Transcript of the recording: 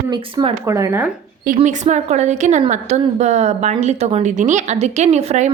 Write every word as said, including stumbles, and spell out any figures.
Mix ಮಾಡ್ಕೊಳ್ಳೋಣ. ಈಗ mix ಮಾಡ್ಕೊಳ್ಳೋದಕ್ಕೆ ನಾನು ಮತ್ತೊಂದು ಬ ಬಾಣಲಿ ತೊಗೊಂಡಿದ್ದೀನಿ. ಅದಕ್ಕೆ ನೀವು ಫ್ರೈ.